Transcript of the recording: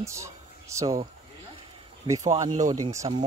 So before unloading some